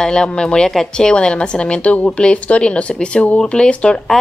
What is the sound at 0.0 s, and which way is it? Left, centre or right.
A woman's voice, centre.